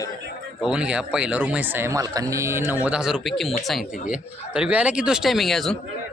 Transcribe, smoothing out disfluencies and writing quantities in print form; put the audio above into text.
बघून घ्या, पहिला रूम म्हैस आहे. मालकांनी 90,000 रुपये किंमत सांगितलेली आहे. तर व्यायला किती दिवस टायमिंग आहे अजून?